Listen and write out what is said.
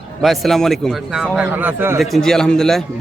ভাই আসসালামু আলাইকুম। দেখছেন জি আলহামদুলিল্লাহ।